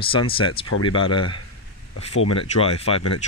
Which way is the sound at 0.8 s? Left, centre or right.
Centre.